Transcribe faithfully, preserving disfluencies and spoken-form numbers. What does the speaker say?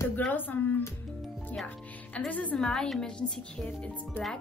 The girls, um yeah. And this is my emergency kit. It's black.